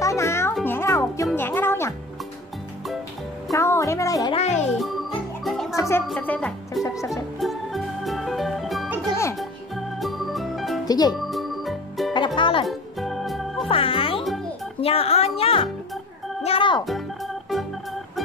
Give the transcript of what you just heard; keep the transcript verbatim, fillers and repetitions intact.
Coi nào, nhãn ở đâu? Một chùm nhãn ở đâu nhỉ? Rồi, đem ra đây để đây. Sắp xếp, sắp xếp đây, sắp xếp, sắp xếp. Chữ gì? Phải đọc to lên. Không phải. Nhờ o nhá. Nhờ đâu?